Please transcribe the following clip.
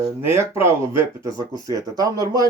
Не як правило, випити, закусити. Там нормально.